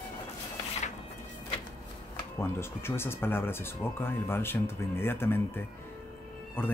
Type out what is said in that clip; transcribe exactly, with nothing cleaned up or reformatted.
Cuando escuchó esas palabras de su boca, el Baal Shem Tov inmediatamente ordenó.